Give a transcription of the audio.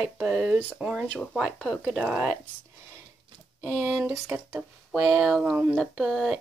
Bows, orange with white polka dots. And it's got the whale on the butt.